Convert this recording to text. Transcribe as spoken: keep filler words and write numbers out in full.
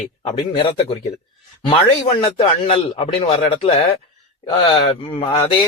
அப்படின்னு நிறத்தை குறிக்குது. மழை வண்ணத்து அண்ணல் அப்படின்னு வர்ற இடத்துல ஆஹ், அதே.